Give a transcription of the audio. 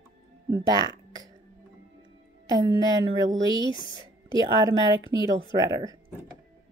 Back, and then release the automatic needle threader.